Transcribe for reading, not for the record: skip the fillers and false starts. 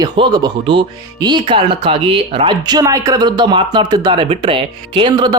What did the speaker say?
ಹೋಗಬಹುದು. ಈ ಕಾರಣಕ್ಕಾಗಿ ರಾಜ್ಯ ನಾಯಕರ ವಿರುದ್ಧ ಮಾತನಾಡ್ತಿದ್ದಾರೆ ಬಿಟ್ರೆ ಕೇಂದ್ರದ.